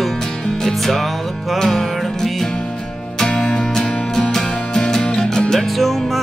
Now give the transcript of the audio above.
It's all a part of me. I've learned so much.